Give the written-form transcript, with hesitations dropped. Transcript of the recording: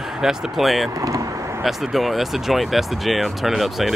That's the plan. That's the joint. That's the joint. That's the jam. Turn it up, saying.